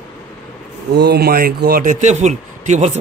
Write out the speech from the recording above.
ଓ ମାଇ ଗଡ୍, ଏତେ ଫୁଲ। ଟିକେ ଭଲସେ।